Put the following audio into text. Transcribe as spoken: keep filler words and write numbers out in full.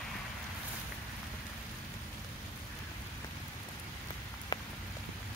(no speech)